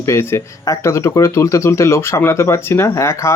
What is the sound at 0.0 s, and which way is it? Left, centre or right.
Speech, left.